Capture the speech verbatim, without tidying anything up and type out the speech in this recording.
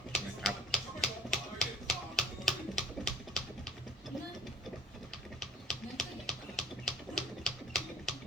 นะครับ